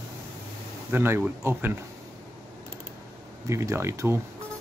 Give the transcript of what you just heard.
Then I will open VVDI 2.